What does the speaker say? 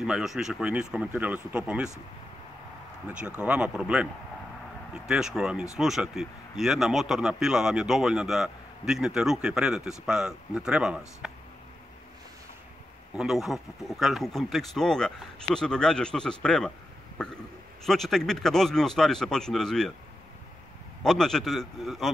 Ima još više koji nisu komentirali, su to pomislili. Znači, ako je vama problem i teško vam je slušati i jedna motorna pila vam je dovoljna da dignete ruke i predate se, pa ne treba vas. Onda u kontekstu ovoga što se događa, što se sprema, pa što će tek biti kad ozbiljno stvari se počnu razvijati? Odmah ćete.